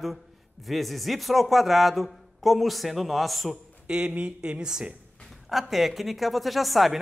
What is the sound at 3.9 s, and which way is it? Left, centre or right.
Speech, centre.